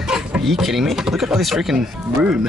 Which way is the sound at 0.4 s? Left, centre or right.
Centre.